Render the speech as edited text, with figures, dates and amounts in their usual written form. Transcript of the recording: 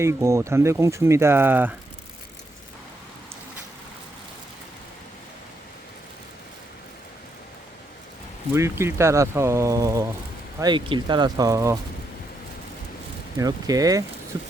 아이고, 담배꽁초입니다. 물길 따라서, 바위길 따라서 이렇게 숲.